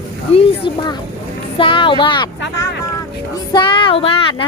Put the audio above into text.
20 บาท20 บาท 20 บาทนะ